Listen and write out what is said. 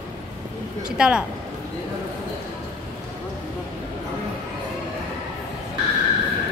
Tsis tau lawm.